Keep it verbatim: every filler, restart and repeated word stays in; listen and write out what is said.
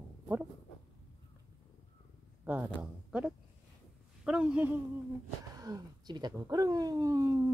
コロ。コロンコロ。コロン。ちびたくんコロン。